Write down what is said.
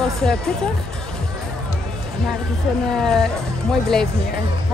Was pittig, maar het is een mooie beleving hier.